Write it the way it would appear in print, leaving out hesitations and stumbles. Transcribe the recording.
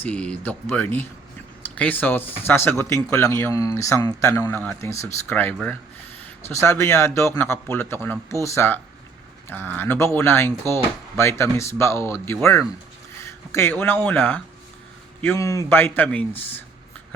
Si Doc Bernie. Okay, so sasagutin ko lang yung isang tanong ng ating subscriber. So sabi niya, "Doc, nakapulot ako ng pusa. Ano bang unahin ko? Vitamins ba o deworm?" Okay, unang-una, yung vitamins.